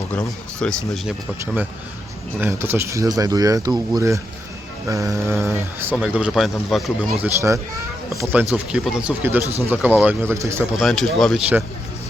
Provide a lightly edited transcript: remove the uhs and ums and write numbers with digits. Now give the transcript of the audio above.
Ogrom, z której strony się nie popatrzymy, to coś tu się znajduje. Tu u góry są, jak dobrze pamiętam, dwa kluby muzyczne. Potańcówki. Potańcówki też są za kawałek, więc jak ktoś chce potańczyć, bawić się.